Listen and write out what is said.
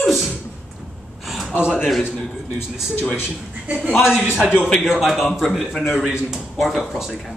News! I was like, there is no good news in this situation. Either you just had your finger up my bum for a minute for no reason, or I've got prostate cancer.